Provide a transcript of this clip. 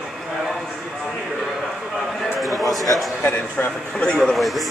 And we've also got head-end traffic coming the other way. This